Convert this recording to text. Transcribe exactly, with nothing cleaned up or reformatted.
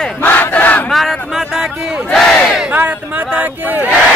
मातरम, भारत माता की जय, भारत माता की।